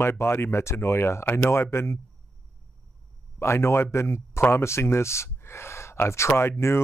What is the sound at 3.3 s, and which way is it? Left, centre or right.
Speech, left.